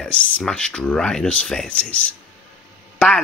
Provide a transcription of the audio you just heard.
Get smashed right in us faces. Bye.